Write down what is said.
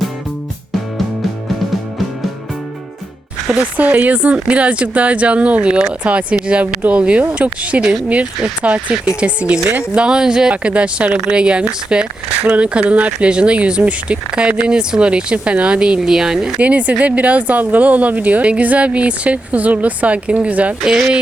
Burası yazın birazcık daha canlı oluyor. Tatilciler burada oluyor. Çok şirin bir tatil ilçesi gibi. Daha önce arkadaşlarla buraya gelmiş ve buranın kadınlar plajında yüzmüştük. Karadeniz suları için fena değildi yani. Denizi de biraz dalgalı olabiliyor. Güzel bir ilçe, huzurlu, sakin, güzel.